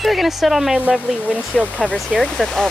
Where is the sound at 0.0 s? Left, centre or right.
Centre.